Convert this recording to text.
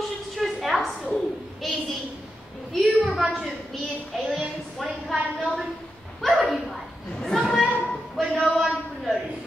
Should choose our school? Easy. If you were a bunch of weird aliens wanting to hide in Melbourne, where would you hide? Somewhere where no one would notice.